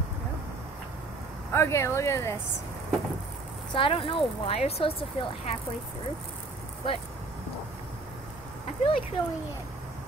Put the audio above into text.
Okay, look at this. So I don't know why you're supposed to fill it halfway through, but I feel like filling it.